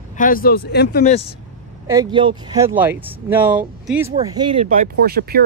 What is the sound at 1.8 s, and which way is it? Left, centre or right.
Speech, centre.